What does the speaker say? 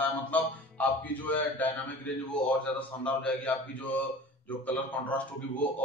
है। मतलब आपकी जो है डायनामिक रेंज वो और ज्यादा शानदार हो जाएगी, आपकी जो कलर कॉन्ट्रास्ट होगी वो।